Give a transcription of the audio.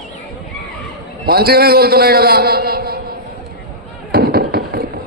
మంచిగానే తోలుతున్నాయి కదా.